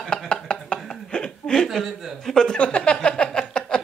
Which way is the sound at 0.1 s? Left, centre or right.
Centre.